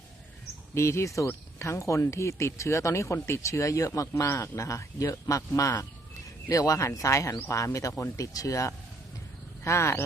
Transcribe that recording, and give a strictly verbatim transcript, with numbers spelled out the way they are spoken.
ดีที่สุดทั้งคนที่ติดเชื้อตอนนี้คนติดเชื้อเยอะมากๆนะคะ เยอะมากๆ เรียกว่าหันซ้ายหันขวามีแต่คนติดเชื้อ ถ้า